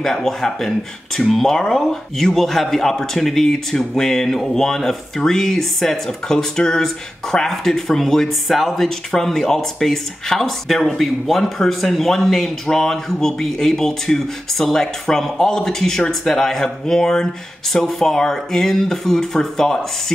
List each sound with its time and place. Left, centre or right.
0.0 s a man's voice: centre